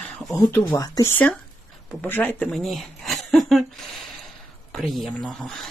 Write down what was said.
Готуватися. Побажайте мені приємного.